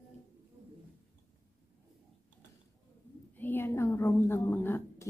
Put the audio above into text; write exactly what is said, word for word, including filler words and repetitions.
Ayan ang room ng mga.